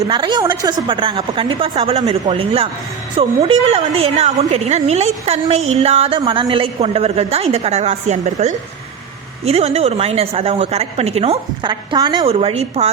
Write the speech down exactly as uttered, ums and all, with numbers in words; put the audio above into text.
நிறைய உணர்ச்சி வசப்படுறாங்க. அப்போ கண்டிப்பாக சபலம் இருக்கும் இல்லைங்களா? ஸோ முடிவில் வந்து என்ன ஆகும்னு கேட்டிங்கன்னா, நிலைத்தன்மை இல்லாத மனநிலை கொண்டவர்கள் தான் இந்த கடகராசி அன்பர்கள். இது வந்து ஒரு மைனஸ். அதை அவங்க கரெக்ட் பண்ணிக்கணும். கரெக்டான ஒரு வழி பா.